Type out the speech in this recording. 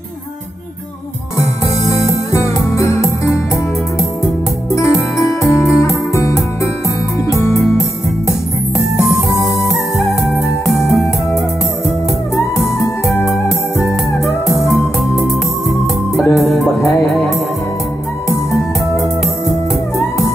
Đơn bậc hai.